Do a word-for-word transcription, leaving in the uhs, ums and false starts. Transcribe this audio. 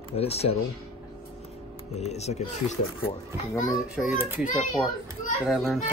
Let it settle. It's like a two-step pour. You want me to show you the two-step pour that I learned from?